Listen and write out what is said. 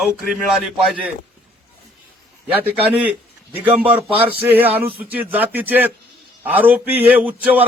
नोकरी मिळाली पाहिजे. या ठिकाणी दिगंबर पारसे हे अनुसूचित जातीचे आहेत. आरोपी हे उच्च.